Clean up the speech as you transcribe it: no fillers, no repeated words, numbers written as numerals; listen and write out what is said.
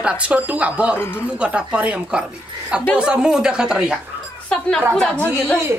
छोटू आ बड़ू दुनू गोटा प्रेम करबी आ तो सब मुंह देखैत रहिया। सपना पूरा भ गेल।